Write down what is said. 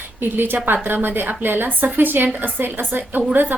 इडलीच्या पात्रामध्ये आपल्याला सफिशियंट असेल असं एवढंच.